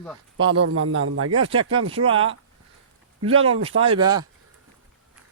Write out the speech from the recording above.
Bal ormanlarında. Gerçekten şuraya güzel olmuş dayı be.